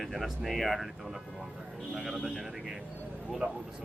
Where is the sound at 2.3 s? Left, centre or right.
Centre.